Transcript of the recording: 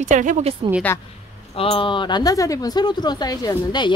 식재를 해보겠습니다. 란다자립은 새로 들어온 사이즈였는데.